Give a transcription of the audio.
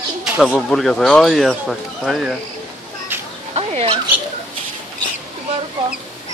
Ta bobulka sako, o jie, sako, o jie. O jie. Tvarko.